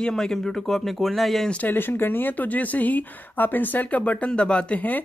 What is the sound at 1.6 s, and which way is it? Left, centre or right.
Speech, left.